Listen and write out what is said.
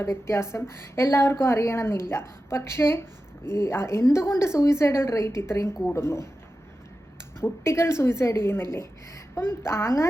വ്യത്യാസം എല്ലാവർക്കും അറിയണമെന്നില്ല. പക്ഷേ എന്തുകൊണ്ട് സൂയിസൈഡൽ റേറ്റ് ഇത്രയും കൂടുന്നു? കുട്ടികൾ സൂയിസൈഡ് ചെയ്യുന്നില്ലേ? അപ്പം താങ്ങാൻ